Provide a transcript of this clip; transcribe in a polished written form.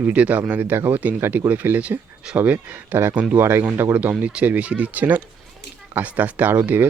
ভিডিওতে আপনাদের দেখাবো। 3 কাঠি করে ফেলেছে সবে, তারা এখন 2-2.5 ঘন্টা করে দম দিচ্ছে, এর বেশি দিচ্ছে না, আস্তে আস্তে আরও দেবে।